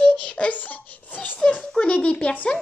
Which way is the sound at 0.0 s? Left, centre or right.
Left.